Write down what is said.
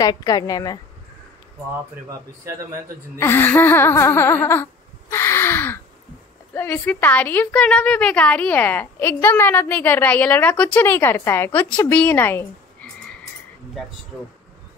Set करने में। बाप रे बाप, इससे ज्यादा मैं तो जिंदगी मतलब इसकी तारीफ करना भी बेकार ही है, एकदम मेहनत नहीं कर रहा है ये लड़का, कुछ नहीं करता है, कुछ भी नहीं। That's true.